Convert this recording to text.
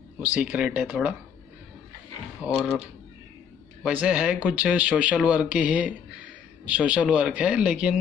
वो सीक्रेट है थोड़ा। और वैसे है कुछ सोशल वर्क ही, सोशल वर्क है, लेकिन।